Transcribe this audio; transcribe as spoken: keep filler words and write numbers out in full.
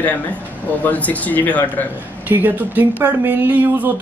RAM है और one sixty G B hard drive है। ठीक है, तो ThinkPad mainly use होता।